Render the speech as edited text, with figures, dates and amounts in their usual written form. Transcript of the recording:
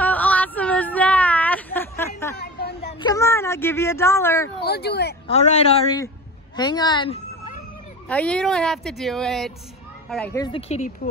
How awesome is that? Come on, I'll give you $1. I'll do it. All right, Ari. Hang on. Oh, you don't have to do it. All right, here's the kiddie pool.